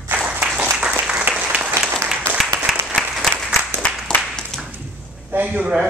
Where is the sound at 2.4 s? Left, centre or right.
Centre.